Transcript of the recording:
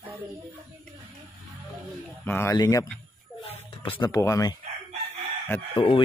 Mga kalingap, tapos na po kami. At uuwi.